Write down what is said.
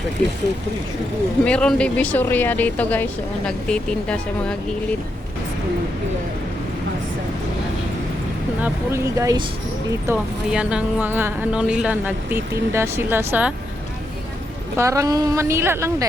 Meron Divisoria dito, guys. Oh, nagtitinda sa mga gilid. Napoli, guys, dito. Ayan ang mga ano nila, nagtitinda sila sa parang Manila lang din.